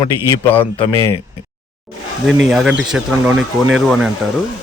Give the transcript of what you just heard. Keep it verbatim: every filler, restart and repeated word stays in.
ఈ ప్రాంతమే. దీన్ని యాగంటి క్షేత్రంలోని కోనేరు అని అంటారు.